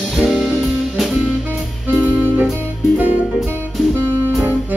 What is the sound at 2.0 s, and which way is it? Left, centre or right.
Music, right.